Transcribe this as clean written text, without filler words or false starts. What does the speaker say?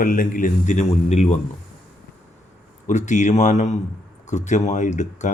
അല്ലെങ്കിൽ എന്തിനു മുന്നിൽ വന്നു? ഒരു തീരുമാനം കൃത്യമായി എടുക്കാൻ.